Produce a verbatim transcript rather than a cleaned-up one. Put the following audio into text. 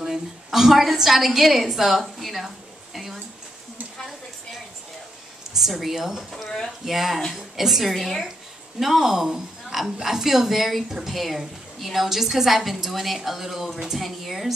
And artists trying to get it, so, you know, anyone? How does the experience feel? Surreal. For real? Yeah, it's surreal. Scared? No, I'm, I feel very prepared, you know, just 'cause I've been doing it a little over ten years.